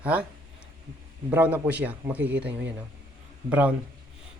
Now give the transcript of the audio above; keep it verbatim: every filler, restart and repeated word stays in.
Ha? Brown na po siya. Makikita nyo yan, oh. Brown.